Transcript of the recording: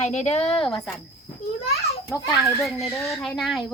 ให้เด้อว่าซั่น ลกกาให้เบิ่งในเด้อไถนาให้